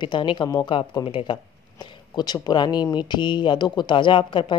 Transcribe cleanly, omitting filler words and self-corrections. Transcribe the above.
बिताने का मौका आपको मिलेगा। कुछ पुरानी मीठी यादों को ताज़ा आप कर पाएंगे।